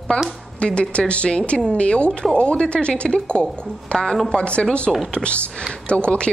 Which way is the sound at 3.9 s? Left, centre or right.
Centre.